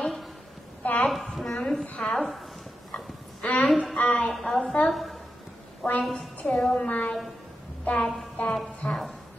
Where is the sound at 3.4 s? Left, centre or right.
Left.